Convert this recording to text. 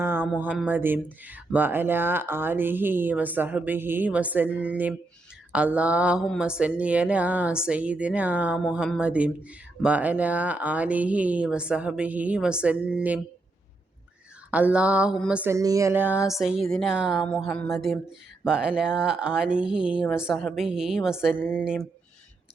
മുഹമ്മദിൻ വഅലാ ആലിഹി വസഹ്ബിഹി വസല്ലിം. അല്ലാഹുമ്മ സല്ലി അലാ സയ്യിദിനാ മുഹമ്മദിൻ വഅലാ ആലിഹി വസഹ്ബിഹി വസല്ലിം. അല്ലാഹുമ്മ സല്ലി അലാ സയ്യിദിനാ മുഹമ്മദിൻ വഅലാ ആലിഹി വസഹ്ബിഹി വസല്ലിം.